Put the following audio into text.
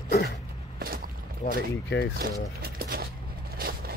A lot of EK stuff.